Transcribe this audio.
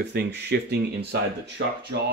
Things shifting inside the chuck jaw.